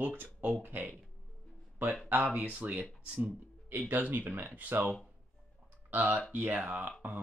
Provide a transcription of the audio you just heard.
Looked okay, but obviously it doesn't even match. So, yeah.